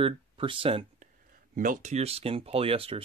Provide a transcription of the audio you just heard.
100% melt to your skin polyester.